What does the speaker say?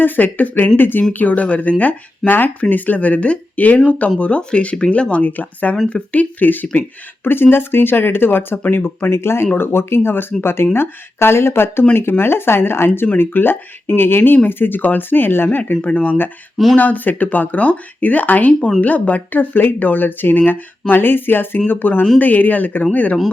Set ரெண்டு ஜிமிக்கியோட வருதுங்க. Mat ஃபினிஷில் வருது. 750 ரூபா ஃப்ரீ ஷிப்பிங்கில் வாங்கிக்கலாம். 750 free shipping. பிடிச்சிருந்தா ஸ்க்ரீன்ஷாட் எடுத்து வாட்ஸ்அப் பண்ணி புக் பண்ணிக்கலாம். எங்களோட ஒர்க்கிங் ஹவர்ஸ்னு பார்த்தீங்கன்னா காலையில் 10 மணிக்கு மேலே சாயந்தரம் 5 மணிக்குள்ளே நீங்கள் எனி மெசேஜ் கால்ஸ்னு எல்லாமே அட்டன் பண்ணுவாங்க. மூணாவது செட்டு பார்க்குறோம். இது ஐம்பொன்னில் பட்டர்ஃப்ளை டாலர் செயினுங்க. மலேசியா, சிங்கப்பூர் அந்த ஏரியாவில் இருக்கிறவங்க இதை ரொம்ப